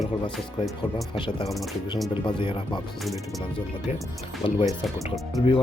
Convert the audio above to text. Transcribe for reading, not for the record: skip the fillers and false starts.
করবা, সাবস্ক্রাইব করবা, পাশে থাকা নোটিফিকেশন বেল বাজিয়ে রাখবা, সিলেটি ব্লগসর লগে অলওয়েজ সাপোর্ট করবা।